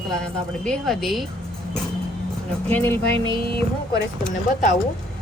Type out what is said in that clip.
તો આપણે બેહવા દઈ અને ફેનિલભાઈને એ શું કરે છે તમને બતાવું.